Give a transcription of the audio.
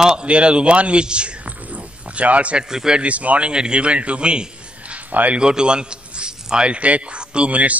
Now, there is one which Charles had prepared this morning and given to me. I'll go to one, I'll take 2 minutes.